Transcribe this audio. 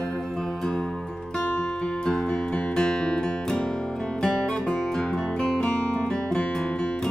(no speech)